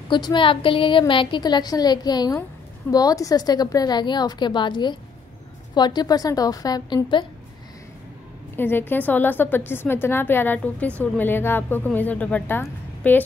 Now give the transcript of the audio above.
कुछ मैं आपके लिए ये मैक की कलेक्शन लेके आई हूँ। बहुत ही सस्ते कपड़े रह गए हैं ऑफ के बाद, ये 40% ऑफ है इन पे। ये देखें 1625 में इतना प्यारा to piece suit मिलेगा आपको, कमीज़ और दुपट्टा। पेस्ट।